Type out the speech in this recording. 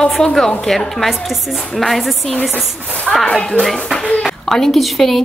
O fogão, que era o que mais precisa, mais assim, necessitado, né? Olhem que diferente.